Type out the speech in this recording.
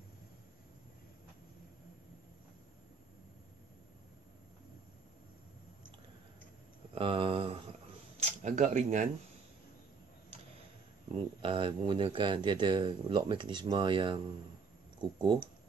Agak ringan. Menggunakan, dia ada lock mekanisme yang kukuh.